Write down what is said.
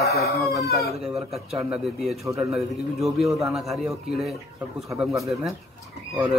पेट में, और बनता भी तो कई बार कच्चा अंडा देती है, छोटा अंडा देती है, क्योंकि जो भी वो दाना खा रही है वो कीड़े सब कुछ ख़त्म कर देते हैं। और।